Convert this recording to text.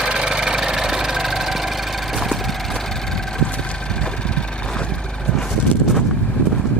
(no speech)